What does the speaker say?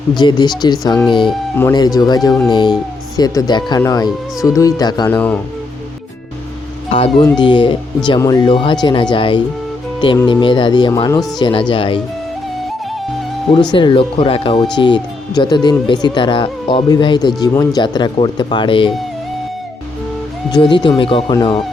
যে দৃষ্টির সঙ্গে মনের যোগাযোগ নেই, সে তো দেখা নয়, শুধুই তাকানো। আগুন দিয়ে যেমন লোহা চেনা যায়, তেমনি মেধা দিয়ে মানুষ চেনা যায়। পুরুষের লক্ষ্য রাখা উচিত যতদিন বেশি তারা অবিবাহিত জীবনযাত্রা করতে পারে। যদি তুমি কখনো